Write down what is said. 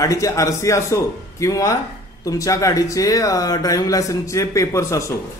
गाडीचे RC असो किंवा तुमच्या गाडीचे ड्रायव्हिंग लायसन्सचे पेपर्स असो.